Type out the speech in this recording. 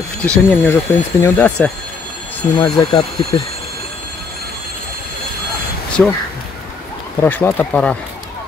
В тишине мне уже, в принципе, не удастся снимать закат теперь. Все, прошла-то пора.